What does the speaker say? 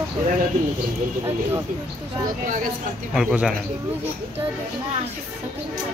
অল্প জানেন।